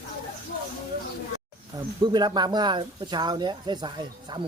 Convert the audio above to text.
เพิ่งไปรับมาเมื่อเช้าเนี้ยสายๆ3 โมง